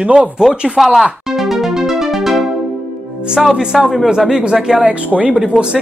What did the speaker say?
De novo, vou te falar. Salve, salve meus amigos, aqui é Alex Coimbra e você